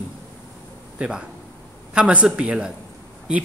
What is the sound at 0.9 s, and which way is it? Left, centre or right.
A man's voice, centre.